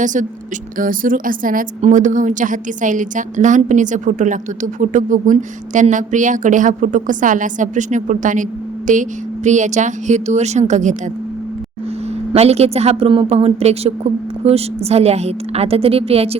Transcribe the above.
सुरू असतानाच मधुभाऊंच्या हाती सायलीचा लहानपणीचा फोटो लागतो. तो फोटो बघून त्यांना प्रियाकडे हा फोटो कसा आला असा प्रश्न पडतो आणि ते प्रियाच्या हेतूवर शंका घेतात. मालिकेचा हा प्रोमो पाहून प्रेक्षक खूप खुश झाले आहेत. आता तरी प्रियाची.